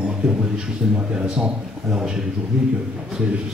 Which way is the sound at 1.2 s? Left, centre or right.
Right.